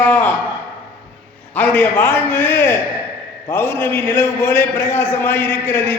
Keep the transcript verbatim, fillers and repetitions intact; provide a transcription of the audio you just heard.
அவருடைய வாழ்வு பௌர்ணமி நிலவு போலே பிரகாசமாய் இருக்கிறது.